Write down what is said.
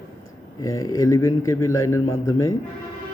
11 KV লাইনের মাধ্যমে।